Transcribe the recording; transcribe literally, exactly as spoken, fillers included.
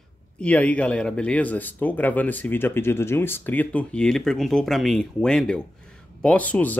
E aí galera, beleza? Estou gravando esse vídeo a pedido de um inscrito e ele perguntou para mim: Wendel, posso usar